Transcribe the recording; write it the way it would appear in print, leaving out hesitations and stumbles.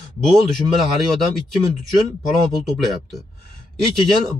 Bo'ldi, shu bilan haligi odam 2 minut uchun falon pul to'playapti. И keyin.